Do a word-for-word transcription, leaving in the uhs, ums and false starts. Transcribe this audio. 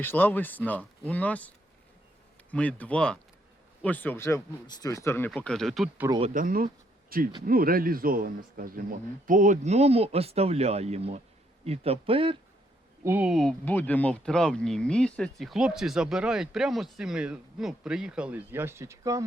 Прийшла весна. У нас ми два. Ось о, вже з цієї сторони покажу. Тут продано, чи, ну, реалізовано, скажімо. По одному оставляємо. І тепер у, будемо в травні місяці. Хлопці забирають прямо з цими, ну, приїхали з ящичками.